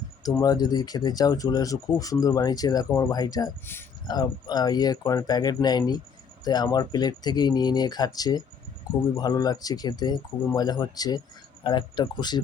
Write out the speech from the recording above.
তোমরা যদি খেতে চাও চলে এসো, খুব সুন্দর বানিয়েছে। দেখো আমার ভাইটা ইয়ে প্যাকেট নেয়নি, তাই আমার প্লেট থেকেই নিয়ে নিয়ে খাচ্ছে। খুবই ভালো লাগছে খেতে, খুবই মজা হচ্ছে। আর একটা খুশির।